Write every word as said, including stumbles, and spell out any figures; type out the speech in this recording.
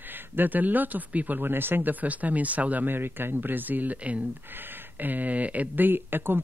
That a lot of people, when I sang the first time in South America, in Brazil, and uh, they accompanied.